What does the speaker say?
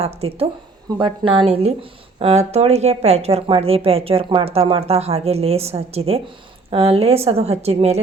ಆಗ್ತಿತ್ತು. ಬಟ್ ನಾನಿಲ್ಲಿ ತೋಳಿಗೆ patch work ಮಾಡಿದೆ. ಪ್ಯಾಚ್ ವರ್ಕ್ ಮಾಡ್ತಾ ಮಾಡ್ತಾ ಹಾಗೆ ಲೇಸ್ ಹಚ್ಚಿದೆ. ಲೇಸ್ ಅದು ಹಚ್ಚಿದ ಮೇಲೆ.